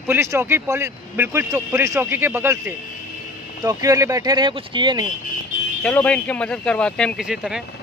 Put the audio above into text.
Police चौकी, बिल्कुल police चौकी के बगल से चौकी वाले बैठे रहे, कुछ किए नहीं। चलो भाई इनकी मदद करवाते हैं हम किसी तरह।